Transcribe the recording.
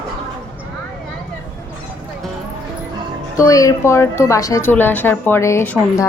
তো এরপর তো বাসায় চলে আসার পরে সন্ধ্যা।